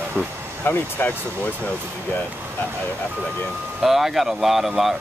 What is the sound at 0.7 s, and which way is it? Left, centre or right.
Speech, left.